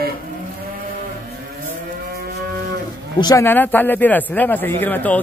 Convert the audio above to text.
O'shandan ham tanlab berasizlar, masalan 20 ta.